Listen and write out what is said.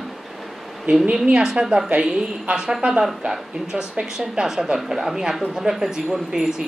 এমনি এমনি আসা দরকার, এই আশাটা দরকার, ইন্ট্রোস্পেকশনটা আসা দরকার। আমি এত ভালো একটা জীবন পেয়েছি।